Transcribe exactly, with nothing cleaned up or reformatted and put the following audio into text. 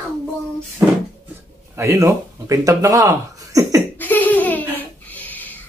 Ayun oh, ang kintab na nga.